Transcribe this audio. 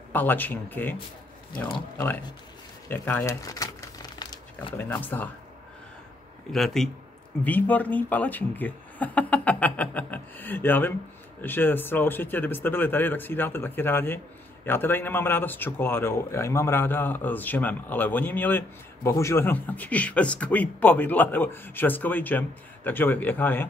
Palačinky, jo, hele, jaká je. Čeká, to vyndám z toho. Tyhle ty výborný palačinky. Já vím, že zcela určitě, kdybyste byli tady, tak si ji dáte taky rádi. Já teda ji nemám ráda s čokoládou, já ji mám ráda s džemem, ale oni měli bohužel jenom nějaký švestkový povidla nebo švestkový džem, takže jaká je?